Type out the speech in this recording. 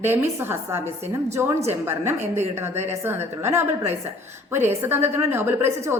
Demis ഹസാബിസിനും John ജെമ്പറിനും എന്ത് കിട്ടുന്നത്? രസതന്ത്രത്തിനുള്ള Nobel prize. അപ്പോൾ രസതന്ത്രത്തിനുള്ള നോബൽ പ്രൈസ്.